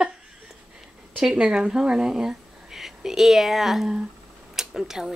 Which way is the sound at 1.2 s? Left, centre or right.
Centre.